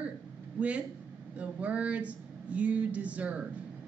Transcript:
With the words you deserve.